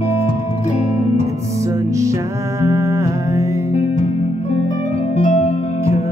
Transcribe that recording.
And sunshine.